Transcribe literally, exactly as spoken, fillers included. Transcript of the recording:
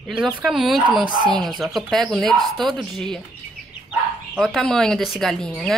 Eles vão ficar muito mansinhos, ó, que eu pego neles todo dia. Ó o tamanho desse galinho, né?